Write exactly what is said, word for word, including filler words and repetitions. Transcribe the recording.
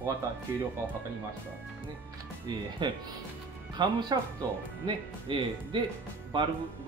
小型軽量化を図りましたね。えー、カムシャフトね、えー、でバルブ。